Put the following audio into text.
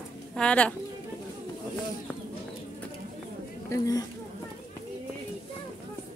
არა.